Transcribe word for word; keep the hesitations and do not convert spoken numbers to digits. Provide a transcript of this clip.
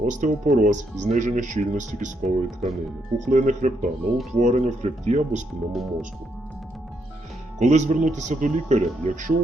Остеопороз, зниження щільності кісткової тканини, пухлини хребта, новоутворення в хребті або спинному мозку. Коли звернутися до лікаря, якщо